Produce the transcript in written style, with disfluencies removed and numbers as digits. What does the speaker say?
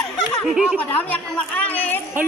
Oh, madami akong makain.